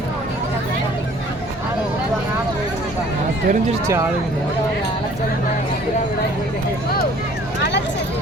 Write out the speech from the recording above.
தெரிஞ்சிருச்சு ஆளுங்க.